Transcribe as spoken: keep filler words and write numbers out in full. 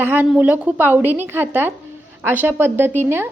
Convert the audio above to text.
लहान मुलं खूप आवडीने खातात. अशा पद्धतीने.